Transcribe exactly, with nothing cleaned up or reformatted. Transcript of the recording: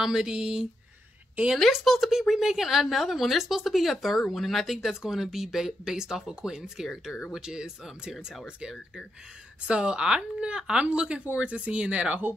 Comedy. And they're supposed to be remaking another one. There's supposed to be a third one, and I think that's going to be ba- based off of Quentin's character, which is um, Terrence Howard's character. So I'm not, I'm looking forward to seeing that. I hope.